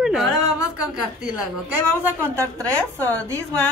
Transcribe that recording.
Ahora vamos con cartílago, ¿ok? Vamos a contar tres. So this one.